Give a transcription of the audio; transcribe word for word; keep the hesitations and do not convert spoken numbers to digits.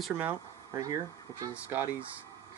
Mount right here, which is a Scotty's.